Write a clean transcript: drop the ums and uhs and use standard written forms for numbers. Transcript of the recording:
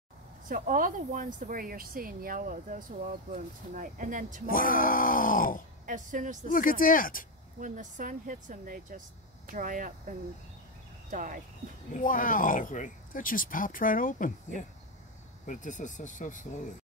So all the ones where you're seeing yellow, those will all bloom tonight. And then tomorrow, Wow! as soon as the Look at that! When the sun hits them, they just dry up and die. Wow! That just popped right open. Yeah. But this is so slowly.